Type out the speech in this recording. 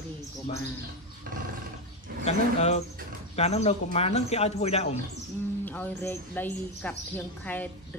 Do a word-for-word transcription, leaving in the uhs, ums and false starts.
កុមារ កាលហ្នឹងកាលហ្នឹងនៅកុមារហ្នឹងគេឲ្យធ្វើដែរអ៊ំ ឲ្យរែកដីកាប់ធៀងខេត។